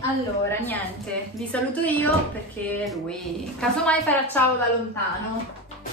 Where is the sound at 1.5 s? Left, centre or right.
Centre.